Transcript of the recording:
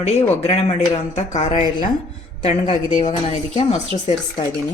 ನೋಡಿ, ಒಗ್ಗರಣೆ ಮಾಡಿರೋಂಥ ಖಾರ ಎಲ್ಲ ತಣ್ಣಗಾಗಿದೆ. ಇವಾಗ ನಾನು ಇದಕ್ಕೆ ಮೊಸರು ಸೇರಿಸ್ತಾ ಇದ್ದೀನಿ.